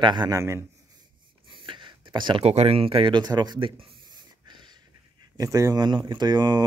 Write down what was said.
Tirahan namin. Pasyal ko rin kayo doon sa roof deck. Ito yung ano, ito yung